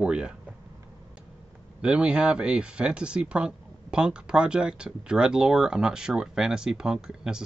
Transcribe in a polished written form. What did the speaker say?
For you. Then we have a fantasy punk project, Dreadlore. I'm not sure what fantasy punk